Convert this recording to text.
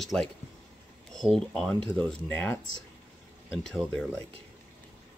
Like hold on to those gnats until they're like